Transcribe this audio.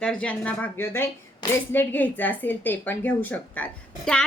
तर ज्यांना भाग्योदय ब्रेसलेट घ्यायचं असेल ते पण घेऊ शकतात. त्या.